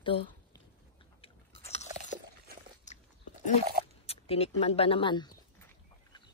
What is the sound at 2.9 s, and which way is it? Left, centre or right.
Biting, left.